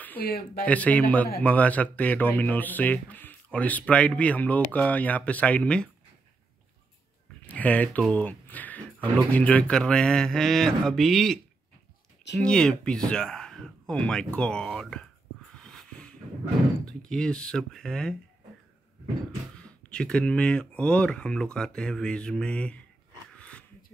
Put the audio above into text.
ऐसे ही मंगा सकते हैं डोमिनोज से। और स्प्राइट भी हम लोगों का यहाँ पे साइड में है, तो हम लोग एंजॉय कर रहे हैं अभी ये पिज़्ज़ा। ओ my God, तो ये सब है चिकन में। और हम लोग आते हैं वेज में।